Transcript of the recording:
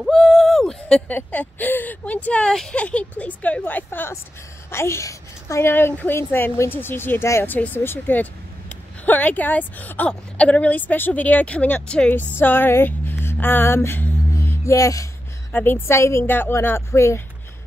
Woo! Winter, hey, please go by fast. I know in Queensland winter's usually a day or two, so we should be good. All right, guys. Oh, I got a really special video coming up too. So, yeah, I've been saving that one up. We're